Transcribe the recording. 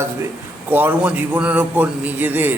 আসবে। কর্মজীবনের ওপর নিজেদের।